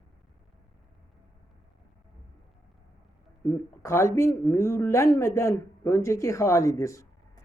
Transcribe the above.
Kalbin mühürlenmeden önceki halidir.